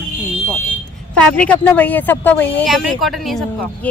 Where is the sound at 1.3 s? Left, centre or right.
Centre.